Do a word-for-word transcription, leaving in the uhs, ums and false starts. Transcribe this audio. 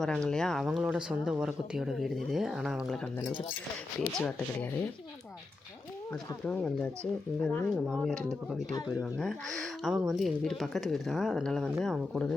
வராங்க இல்லையா, அவங்களோட சொந்த ஓரக்குத்தியோட வீடு இது. ஆனால் அவங்களுக்கு அந்தளவுக்கு பேச்சுவார்த்தை கிடையாது. அதுக்கப்புறம் வந்தாச்சு. இங்கேருந்து எங்கள் மாமியார் இந்த பக்கம் வீட்டுக்கு போயிடுவாங்க. அவங்க வந்து எங்கள் வீடு பக்கத்து வீடு தான். அதனால் வந்து அவங்க கூடவே.